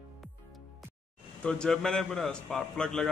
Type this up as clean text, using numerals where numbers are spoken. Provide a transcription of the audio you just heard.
तो जब मैंने पूरा स्पार्क प्लग लगा।